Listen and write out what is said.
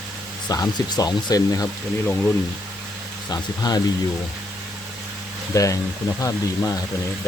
32 เซนนะครับ ตัวนี้ลงรุ่น 35 DU แดงคุณภาพดีมากครับตัวนี้